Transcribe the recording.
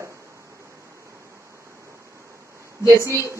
जैसे।